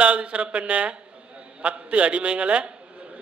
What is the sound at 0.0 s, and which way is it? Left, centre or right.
A man's voice, right.